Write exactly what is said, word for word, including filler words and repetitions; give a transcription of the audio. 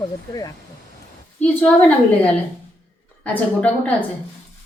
করে রাখবো। কিছু হবে না মিলে গেলে। আচ্ছা, গোটা গোটা আছে।